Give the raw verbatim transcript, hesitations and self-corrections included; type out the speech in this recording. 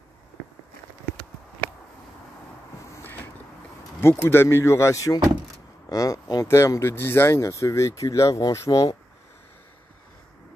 Beaucoup d'améliorations, hein, en termes de design. Ce véhicule-là, franchement,